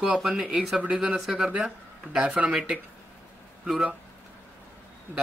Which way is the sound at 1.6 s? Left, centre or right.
Centre.